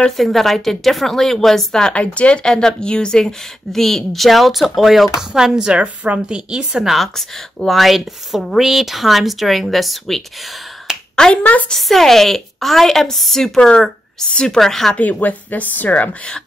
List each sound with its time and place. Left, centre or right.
0.2 s a woman's voice: centre
6.8 s speech: centre
10.9 s finger snapping: centre
11.7 s speech: centre
13.6 s speech: centre
14.6 s speech: centre
15.0 s speech: left